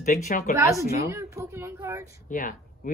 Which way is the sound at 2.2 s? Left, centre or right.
Left.